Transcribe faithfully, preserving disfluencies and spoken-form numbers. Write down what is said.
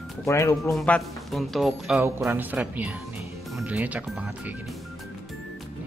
Ukurannya dua puluh empat untuk uh, ukuran strapnya. Nih, modelnya cakep banget kayak gini.